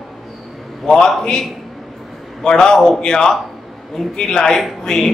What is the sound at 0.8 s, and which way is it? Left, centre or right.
Speech, centre.